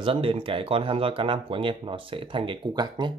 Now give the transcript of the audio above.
Dẫn đến cái con Android K5 của anh em nó sẽ thành cái cục gạch nhé.